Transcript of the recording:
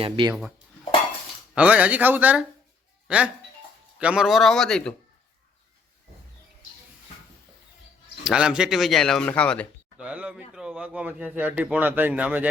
બે હવા. હવે હજી ખાવું તારે? હે કે અમારો વારો આવવા દે તું? હાલ આમ શેટી વહી જાય એટલે અમને ખાવા દે. તો હેલો મિત્રો, વાગવામાં થયા છે 2:30, 2:45. અમે.